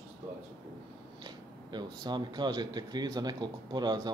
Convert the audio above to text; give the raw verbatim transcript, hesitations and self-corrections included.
Situaciju u klubu. Evo, sami kažete, kriza, nekoliko poraza.